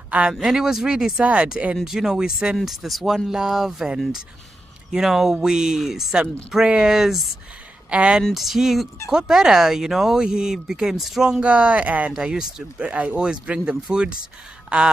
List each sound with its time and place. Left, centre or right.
0.3 s speech: centre
1.2 s speech: right
1.9 s speech: centre
7.9 s speech: right
8.2 s speech: centre
11.2 s speech: right
12.3 s speech: centre